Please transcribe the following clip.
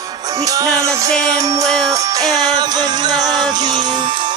None of them will ever love you.